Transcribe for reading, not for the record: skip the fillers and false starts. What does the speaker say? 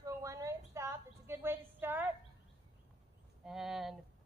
To a one rein stop. It's a good way to start. And